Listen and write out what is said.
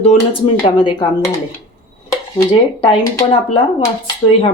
2च मिनिटामध्ये काम झाले, म्हणजे टाईम पण आपला वाचतोय ह्या.